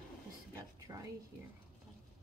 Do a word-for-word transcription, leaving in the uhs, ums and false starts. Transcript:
It's got dry here. But